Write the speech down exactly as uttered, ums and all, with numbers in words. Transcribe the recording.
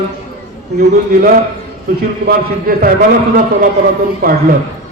निवडून दिलं. सुशील कुमार शिंदे साहेबांना सुद्धा सोलापुरातून पाडलं.